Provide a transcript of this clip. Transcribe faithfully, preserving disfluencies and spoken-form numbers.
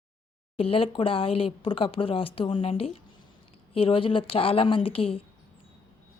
పిల్లలకు కూడా ఆయిల్ ఎప్పటికప్పుడు రాస్తూ ఉండండి. ఈ రోజుల్లో చాలామందికి.